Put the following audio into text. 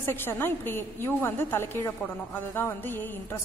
இன்டர்செக்ஷன்னா இப்படி யூ வந்து தலைக்கீழே போடணும், அதுதான் வந்து ஏ.